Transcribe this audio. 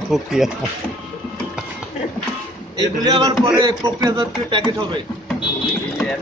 প্রক্রিয়া। এগুলি আবার পরে প্রক্রিয়াজাত করে প্যাকেট হবে।